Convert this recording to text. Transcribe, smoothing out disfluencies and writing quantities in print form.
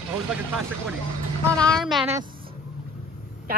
Always like a classic Woody. On our menace.